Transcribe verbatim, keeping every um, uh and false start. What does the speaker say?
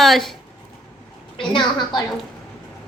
নাও, হা করো।